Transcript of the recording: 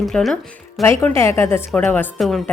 దీంట్లోనూ వైకుంఠ ఏకాదశి కూడా వస్తూ ఉంటుంది.